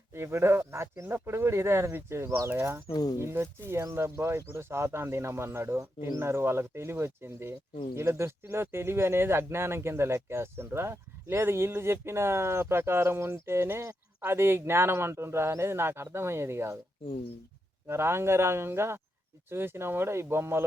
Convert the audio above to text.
ఇప్పుడు నా చిన్నప్పుడు కూడా ఇదే అనిపించేది బాలయ్య. వీళ్ళు వచ్చి ఏందబ్బా ఇప్పుడు సాతాన్ తినమన్నాడు, తిన్నారు, వాళ్ళకి తెలివి వచ్చింది. వీళ్ళ దృష్టిలో తెలివి అనేది అజ్ఞానం కింద లెక్కేస్తుండ్రా, లేదు వీళ్ళు చెప్పిన ప్రకారం ఉంటేనే అది జ్ఞానం అంటుండ్రా అనేది నాకు అర్థమయ్యేది కాదు. రాంగ రాంగంగా చూసినా కూడా ఈ బొమ్మలు.